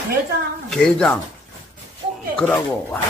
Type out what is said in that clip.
게장. 게장. 꽃게. 그러고, 와.